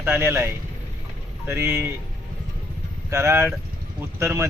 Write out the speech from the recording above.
आलेला आहे. तरी कराड उत्तरमध्ये.